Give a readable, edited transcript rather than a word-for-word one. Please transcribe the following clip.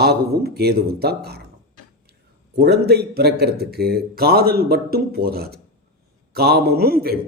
ராகுவும் கேதுவும் தான் காரணம். குழந்தை பிறக்கிறதுக்கு காதல் மட்டும் போதாது, காமமும் வேண்டும்.